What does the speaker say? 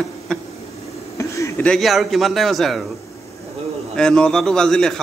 এতিয়া কি আৰু কিমান টাইম আছে আৰু? 9টাটো বাজিলে।